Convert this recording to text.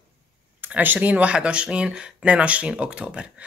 20، 21، 22 أكتوبر.